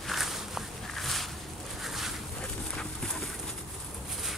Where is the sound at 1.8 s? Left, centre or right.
Centre.